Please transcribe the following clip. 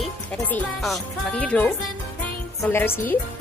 Let me see. What did you draw? From letter C?